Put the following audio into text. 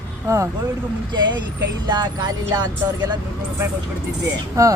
ಕೋವಿಡ್ಗೂ ಮುಂಚೆ ಈ ಕೈ ಇಲ್ಲ ಕಾಲಿಲ್ಲ ಅಂತವ್ರಿಗೆಲ್ಲ 100 100 ರೂಪಾಯಿ ಕೊಟ್ಬಿಡ್ತಿದ್ವಿ.